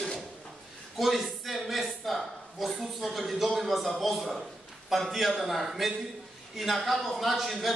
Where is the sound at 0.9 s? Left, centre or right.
Centre.